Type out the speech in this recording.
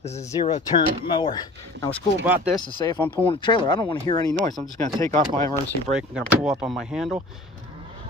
This is a zero turn mower. Now what's cool about this is, say if I'm pulling a trailer, I don't want to hear any noise. I'm just going to take off my emergency brake. I'm going to pull up on my handle.